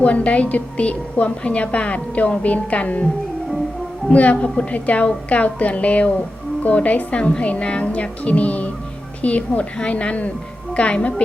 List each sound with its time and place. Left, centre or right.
0.0 s a woman's voice: left
4.1 s a woman's voice: left